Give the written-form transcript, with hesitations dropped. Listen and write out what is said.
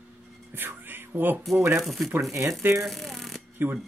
What would happen if we put an ant there? Yeah. He would